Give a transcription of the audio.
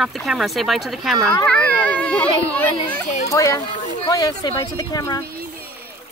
Off the camera. Say bye to the camera. Koya, Koya, say bye to the camera.